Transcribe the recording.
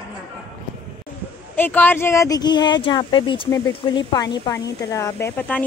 एक और जगह दिखी है जहाँ पे बीच में बिल्कुल ही पानी पानी तालाब है, पता नहीं।